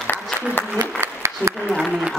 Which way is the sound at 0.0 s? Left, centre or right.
Left.